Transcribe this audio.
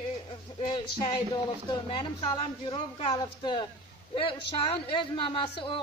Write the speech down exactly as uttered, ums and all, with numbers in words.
Şəhid olubdu. Mənim xalam girov qalıbdı. Uşağın öz maması.